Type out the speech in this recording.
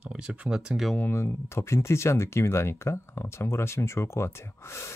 이 제품 같은 경우는 더 빈티지한 느낌이 나니까 참고를 하시면 좋을 것 같아요.